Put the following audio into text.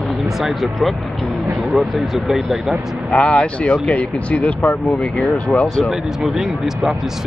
Inside the prop to rotate the blade like that. Ah, I see. Okay, you can see this part moving here as well. The blade is moving, this part is